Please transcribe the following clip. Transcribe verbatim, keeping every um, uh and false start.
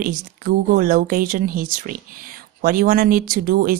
Is Google location history. What you wanna need to do is